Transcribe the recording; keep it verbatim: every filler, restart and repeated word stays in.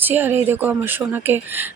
আর এই দেখো আমার সোনাকে।